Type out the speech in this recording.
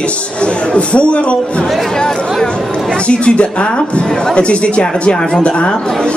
Voorop ziet u de aap. Het is dit jaar het jaar van de aap.